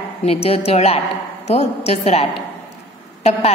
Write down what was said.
ને ચચળાટ તો ચસરાટ. ટપા.